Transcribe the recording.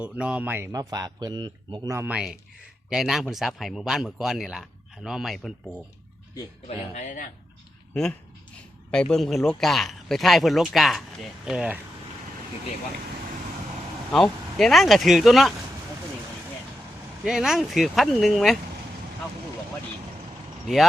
หน่อไม้มาฝากเพิ่นหมกหน่อไม้ ยายนางเพิ่นสับให้มื้อวานมื้อก่อนนี่ล่ะ หน่อไม้เพิ่นปลูก ดิจะไปยังไงนะ เฮ้ย ไปเบิ่งเพิ่นโลกา ไปถ่ายเพิ่นโลกา เด้ เออ เรียกว่า เอา ยายนางก็ถืกตัวเนาะ เขาก็ดีเนี่ย ยายนางถืก 1,000 ไหม เอาเขาหลวงว่าดี เดี๋ย